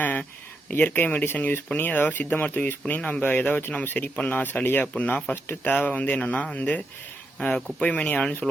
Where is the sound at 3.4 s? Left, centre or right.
Left.